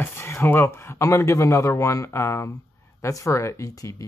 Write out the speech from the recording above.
Well, I'm going to give another one. That's for an ETB.